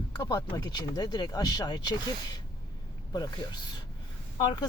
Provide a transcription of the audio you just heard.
Kapatmak için de direkt aşağıya çekip bırakıyoruz. Arka